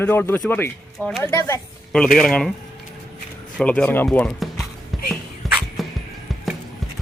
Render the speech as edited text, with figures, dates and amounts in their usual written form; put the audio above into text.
All the best പറയും. All the best. വെള്ളത്തിൽ ഇറങ്ങാണ്, വെള്ളത്തിൽ ഇറങ്ങാൻ പോവാണ്.